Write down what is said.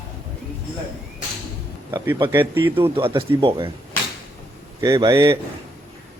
Tapi pakai T tu untuk atas tee box eh. Okey, baik.